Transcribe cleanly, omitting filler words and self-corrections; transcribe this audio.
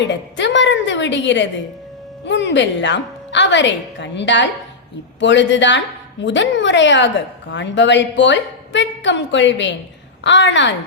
இடத்து மறந்து விடுகிறது. முன்பெல்லாம் அவரை கண்டால் இப்பொழுதுதான் முதன்முறையாக காண்பவள் போல் வெட்கம் கொள்வேன். ஆனால்